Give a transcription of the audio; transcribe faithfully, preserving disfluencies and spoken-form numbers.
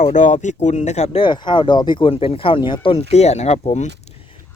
ดอพิกุลนะครับเด้อข้าวดอพิกุลเป็นข้าวเหนียวต้นเตี้ยนะครับผม